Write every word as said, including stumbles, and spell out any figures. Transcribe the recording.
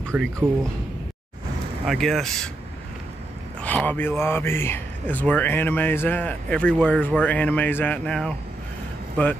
Pretty cool. I guess Hobby Lobby is where anime's at. Everywhere is where anime's at now. But